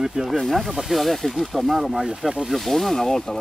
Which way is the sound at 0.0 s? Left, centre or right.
Centre.